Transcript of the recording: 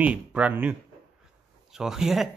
Me, brand new. So yeah.